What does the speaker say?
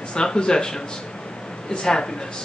It's not possessions, it's happiness.